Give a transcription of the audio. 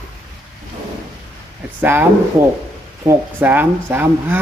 36 63 35